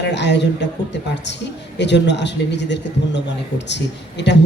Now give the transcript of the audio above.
আয়োজনটা করতে পারছি, এজন্য আসলে নিজেদেরকে ধন্য মনে করছি। এটা।